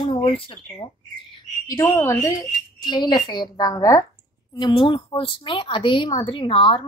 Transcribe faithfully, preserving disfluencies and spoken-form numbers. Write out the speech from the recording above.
மூணு ஹோல்ஸ் இருக்கும். இதுவும் வந்து கிளேயில் செய்கிறதாங்க. இந்த மூணு ஹோல்ஸுமே அதே மாதிரி நார்மல்.